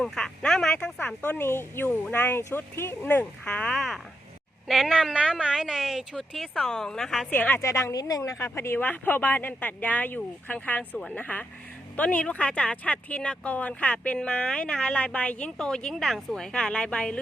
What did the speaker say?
ค่ะ หน้าไม้ทั้ง 3 ต้นนี้อยู่ในชุดที่ 1 ค่ะ แนะนำหน้าไม้ในชุดที่ 2 นะคะ เสียงอาจจะดังนิดนึงนะคะ พอดีว่าพ่อบ้านแอมตัดหญ้าอยู่ข้างๆสวนนะคะ ต้นนี้ลูกค้าจ๋าฉัตรธินกรค่ะ เป็นไม้นะคะ ลายใบยิ่งโตยิ่งด่างสวยค่ะ ลายใบ